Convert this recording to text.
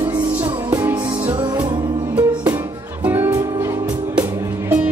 Stones, stones.